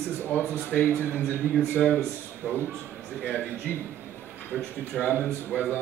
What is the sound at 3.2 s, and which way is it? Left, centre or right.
Speech, left.